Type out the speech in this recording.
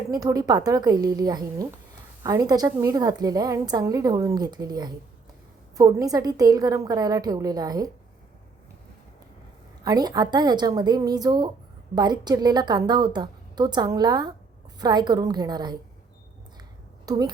चटणी थोडी पातळ केलेली आहे मी आणि त्याच्यात मीठ घातलेलं आहे आणि चांगली ढवळून घेतलेली आहे. फोडणीसाठी तेल गरम करायला ठेवलेलं आहे. आणि आता ह्याच्यामध्ये मी जो बारीक चिरलेला कांदा होता तो चांगला फ्राय करून घेणार आहे. तुम्ही.